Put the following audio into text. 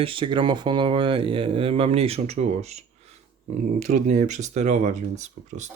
Wejście gramofonowe ma mniejszą czułość. Trudniej je przesterować, więc po prostu.